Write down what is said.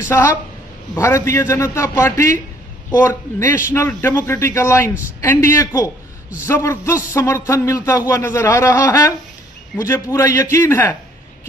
साहब, भारतीय जनता पार्टी और national democratic alliance NDA को जबरदस्त समर्थन मिलता हुआ नजर आ रहा है। मुझे पूरा यकीन है।